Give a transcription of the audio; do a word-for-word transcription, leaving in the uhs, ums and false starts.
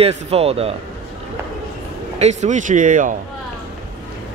S 四的，哎，Switch 也有。